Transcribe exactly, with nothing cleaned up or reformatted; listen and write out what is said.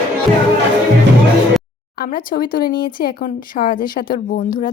আমরা ছবি তুলে নিয়েছি, এখন স্বরাজের সাথে ওর বন্ধুরা।